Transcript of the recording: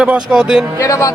বয়স কতদিন? এটা।